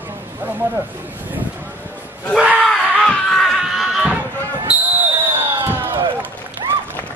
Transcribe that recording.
Hello, mother.